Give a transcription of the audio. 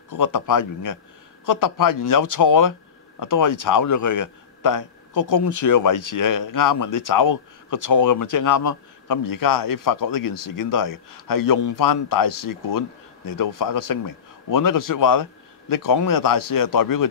嗰個特派員嘅。個特派員有錯咧，啊都可以炒咗佢嘅。但係個公署嘅維持係啱嘅，你炒個錯嘅咪即係啱咯。咁而家喺法國呢件事件都係用翻大使館嚟到發一個聲明，換一個説話咧，你講呢個大使係代表佢。